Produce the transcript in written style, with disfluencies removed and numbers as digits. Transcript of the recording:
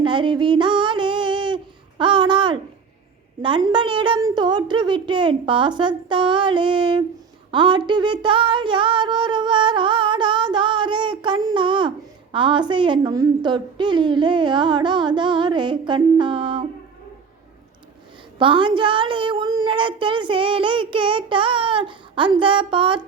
அறிவினாலே, ஆனால் நண்பனிடம் தோற்றுவிட்டேன் பாசத்தாலே. ஆட்டுவித்தால் யார் ஒருவர் ஆடாதாரே கண்ணா, ஆசை என்னும் தொட்டிலிலே ஆடாதாரே கண்ணா. பாஞ்சாலி உன்னிடத்தில் சேலை கேட்டால் அந்த.